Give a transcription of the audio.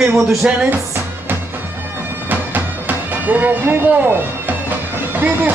Младоженец.